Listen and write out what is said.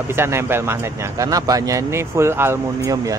Bisa nempel magnetnya karena bahannya ini full aluminium ya.